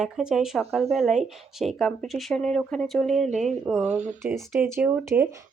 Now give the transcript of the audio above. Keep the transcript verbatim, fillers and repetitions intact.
দেখা যায় সকালবেলায় সেই কম্পিটিশনের ওখানে চলে এলে স্টেজে উঠে।